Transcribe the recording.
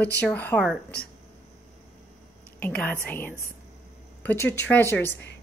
Put your heart in God's hands. Put your treasures.